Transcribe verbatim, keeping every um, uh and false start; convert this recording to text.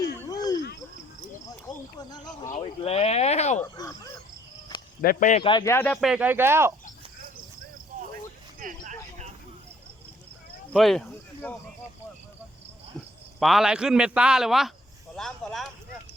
เอาอีกแล้ว ได้เปกอีกแล้วได้เปกอีกแล้ว เฮ้ย ปลาอะไรขึ้นเมตาเลยวะ ต่อลามต่อลาม